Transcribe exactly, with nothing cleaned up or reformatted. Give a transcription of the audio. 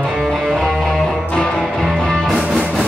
(no speech)